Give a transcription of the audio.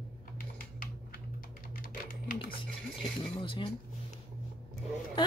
I guess he's gonna take Momo's hand.